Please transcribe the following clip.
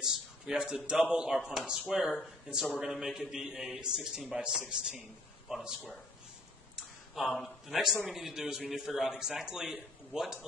We have to double our Punnett square, and so we're going to make it be a 16 by 16 Punnett square. The next thing we need to do is we need to figure out exactly what